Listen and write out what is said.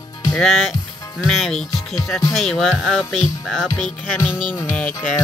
Like marriage, because I tell you what, I'll be coming in there, girl.